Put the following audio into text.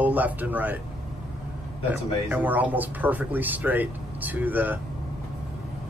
Left and right. That's amazing. And we're almost perfectly straight to the.